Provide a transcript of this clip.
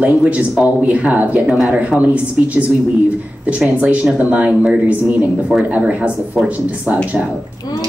Language is all we have, yet no matter how many speeches we weave, the translation of the mind murders meaning before it ever has the fortune to slouch out.